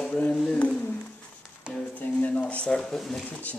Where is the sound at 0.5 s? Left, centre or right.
Left.